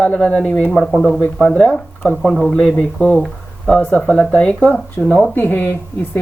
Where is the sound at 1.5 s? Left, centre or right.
Centre.